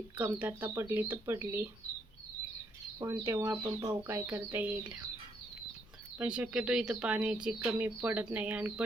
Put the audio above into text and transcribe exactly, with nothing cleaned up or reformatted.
कमतरता पडली तर पडली, पण तेव्हा आपण पाहू काय करता येईल. पण शक्यतो इथं पाण्याची कमी पडत नाही आणि.